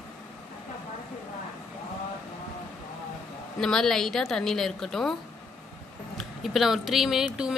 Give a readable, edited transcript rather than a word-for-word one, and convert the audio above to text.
இந்த மாதிரி லைட்டாக தண்ணியில் இருக்கட்டும். இப்போ நான் ஒரு 3 மினிட் 2.